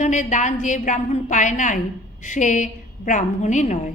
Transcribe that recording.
দান যে ব্রাহ্মণ পায় নাই সে ব্রাহ্মণই নয়।